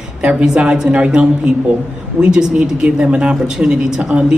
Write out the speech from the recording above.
That resides in our young people. We just need to give them an opportunity to unleash.